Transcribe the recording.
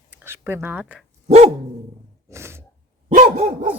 Шпинат.